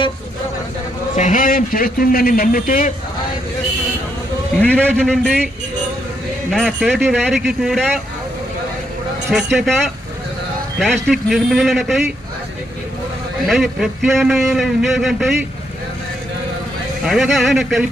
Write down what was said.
సహాయం చేస్తుందని నమ్ముతూ ఈ రోజు నుండి నా తోటి వారికి కూడా స్వచ్ఛత, ప్లాస్టిక్ నిర్మూలనపై మరియు ప్రత్యామ్నాయాల వినియోగంపై అవగాహన.